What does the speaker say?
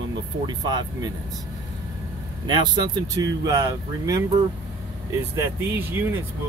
Of 45 minutes. Now, something to remember is that these units will